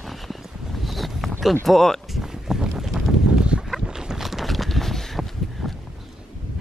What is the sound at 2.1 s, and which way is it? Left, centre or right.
Boat, centre.